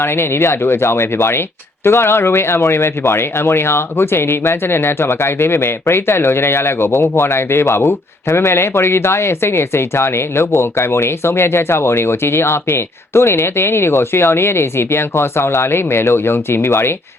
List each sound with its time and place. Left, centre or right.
0.0 s speech: left